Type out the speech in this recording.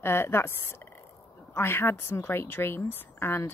I had some great dreams, and